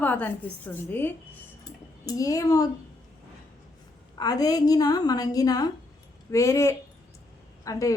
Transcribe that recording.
బాధ అనిపిస్తుంది. ఏమో అదే గిన మనం గిన వేరే అంటే.